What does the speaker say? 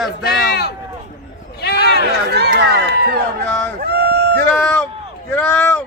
Down. Yeah, good job. 2 RBIs. Get out! Get out!